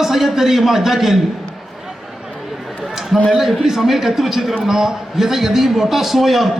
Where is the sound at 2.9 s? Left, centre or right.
Centre.